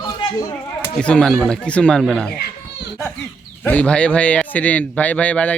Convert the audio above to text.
কিছু মানবে না, কিছু মানবে না। দুই ভাই ভাই অ্যাক্সিডেন্ট, ভাই ভাই বাজা।